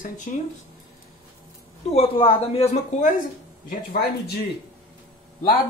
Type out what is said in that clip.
Centímetros. Do outro lado a mesma coisa, a gente vai medir lá.